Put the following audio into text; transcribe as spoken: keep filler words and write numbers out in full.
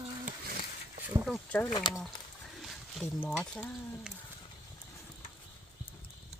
Đúng không chơi là đi mỏ thế.